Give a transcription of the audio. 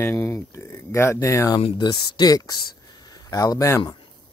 Goddamn the sticks, Alabama.